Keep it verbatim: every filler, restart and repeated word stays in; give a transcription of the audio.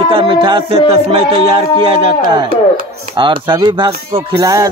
का मिठास से तस्मई तैयार किया जाता है और सभी भक्त को खिलाया।